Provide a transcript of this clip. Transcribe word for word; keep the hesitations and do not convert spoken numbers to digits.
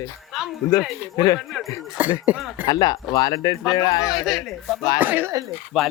എന്ത്? അല്ല, Valentine's day.